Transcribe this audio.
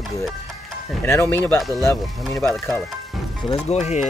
Good. And I don't mean about the level, I mean about the color. So let's go ahead.